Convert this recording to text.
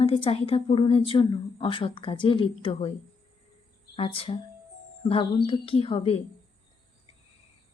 আমাদের চাহিদা পূরণের জন্য অসৎ কাজে লিপ্ত হই। আচ্ছা, ভাবুন তো কি হবে?